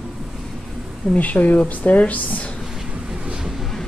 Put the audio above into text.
Let me show you upstairs.